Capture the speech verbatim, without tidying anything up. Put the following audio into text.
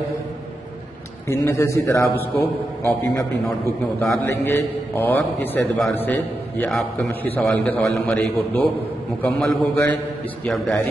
इनमें से इसी तरह आप उसको कॉपी में अपनी नोटबुक में उतार लेंगे और इस एतबार से ये आपके मशक़ी सवाल के सवाल नंबर एक और दो मुकम्मल हो गए। इसकी आप डायरी।